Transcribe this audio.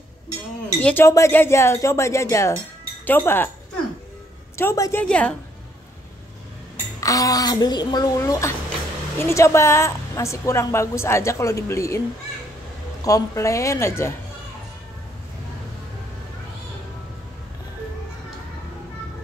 Ya coba jajal, coba jajal. Coba. Coba jajal. Ah, beli melulu ah. Ini coba, masih kurang bagus aja kalau dibeliin. Komplain aja.